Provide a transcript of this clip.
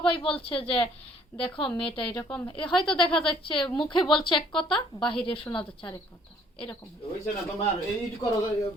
সবাই বলছে যে দেখো মেয়েটা এরকম, হয়তো দেখা যাচ্ছে মুখে বলছে এক কথা, বাহিরে শোনা যাচ্ছে আরেক কথা, এরকম। হইছে না তোমার এই করো।